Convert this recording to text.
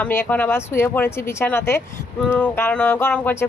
আমি এখন আবার শুয়ে পড়েছি বিছানাতে, কারণ গরম করছে।